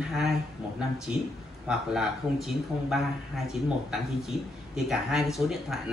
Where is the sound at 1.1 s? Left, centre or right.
Centre.